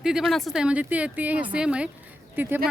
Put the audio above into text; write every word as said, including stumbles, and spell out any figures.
तिथे पण असंच आहे, म्हणजे ते ते हे सेम आहे तिथे पण.